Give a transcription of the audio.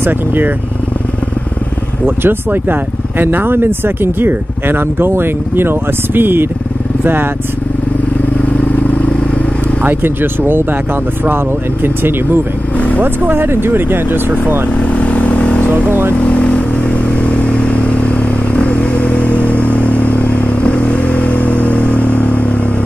Second gear, just like that. And now I'm in second gear and I'm going, you know, a speed that I can just roll back on the throttle and continue moving. Let's go ahead and do it again just for fun. So going.